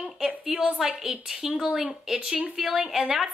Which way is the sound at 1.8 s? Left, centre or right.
Right.